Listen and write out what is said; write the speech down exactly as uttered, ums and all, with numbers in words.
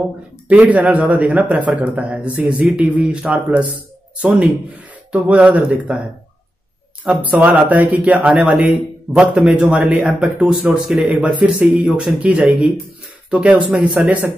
Paid channel ज्यादा देखना prefer करता है, जैसे कि जी TV, star plus, Soni, तो वो ज्यादातर देखता है। अब सवाल आता है कि क्या आने वाले वक्त में जो हमारे लिए MPEG two slots के लिए एक बार फिर से ई ऑक्शन की जाएगी तो क्या उसमें हिस्सा ले सकते।